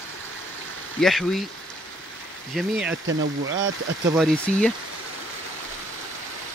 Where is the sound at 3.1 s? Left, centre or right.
Right.